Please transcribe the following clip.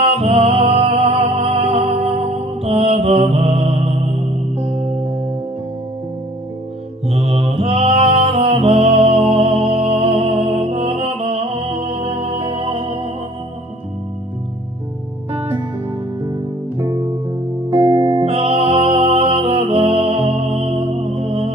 Da, da, da, da. La, da, da, da, da, da. Da, da, da.